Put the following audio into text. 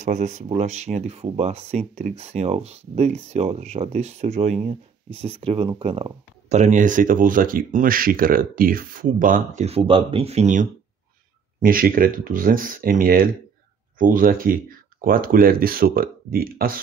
Fazer essa bolachinha de fubá sem trigo, sem ovos, deliciosa. Já deixe seu joinha e se inscreva no canal. Para minha receita vou usar aqui uma xícara de fubá, aquele fubá bem fininho. Minha xícara é de 200 ml. Vou usar aqui 4 colheres de sopa de açúcar.